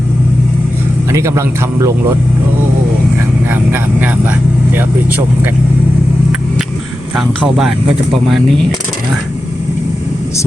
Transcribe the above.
อันนี้กำลังทำลงรถ โอ้งามงามงามงามป่ะเดี๋ยวไปชมกัน ทางเข้าบ้านก็จะประมาณนี้นะ